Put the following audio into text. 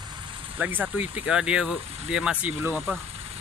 Lagi satu itik dia masih belum apa?